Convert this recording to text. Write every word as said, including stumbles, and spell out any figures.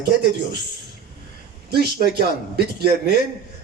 Hareket ediyoruz. Dış mekan bitkilerinin.